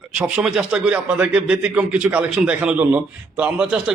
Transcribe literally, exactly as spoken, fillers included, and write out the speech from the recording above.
সবসময় চেষ্টা করি আপনাদেরকে ব্যতিক্রম কিছু কালেকশন দেখানোর জন্য। তো আমরা চেষ্টা।